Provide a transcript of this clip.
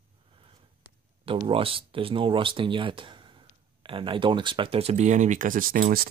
The rust, there's no rusting yet, and I don't expect there to be any because it's stainless